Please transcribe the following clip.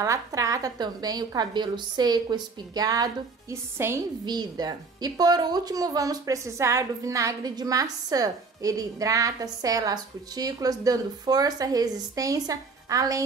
Ela trata também o cabelo seco, espigado e sem vida. E por último, vamos precisar do vinagre de maçã. Ele hidrata, sela as cutículas, dando força, resistência, além